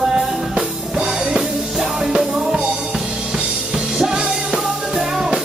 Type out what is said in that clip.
Fighting, shouting along. Time on the down.